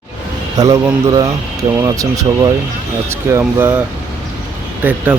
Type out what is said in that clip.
Hello বন্ধুরা, কেমন আছেন সবাই? আজকে আমরা টেকনাফ।